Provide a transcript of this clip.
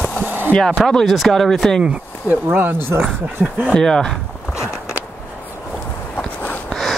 Yeah, probably just got everything. It runs. Yeah.